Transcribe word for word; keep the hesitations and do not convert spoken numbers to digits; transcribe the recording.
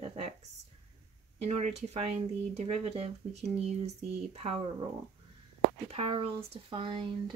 Of x. In order to find the derivative, we can use the power rule. The power rule is defined